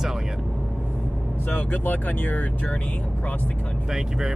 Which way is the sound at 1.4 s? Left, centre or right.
Left.